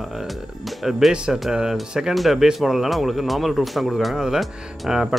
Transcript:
Base second base மாடல்னால உங்களுக்கு normal roof தான் கொடுக்குறாங்க. அதில்.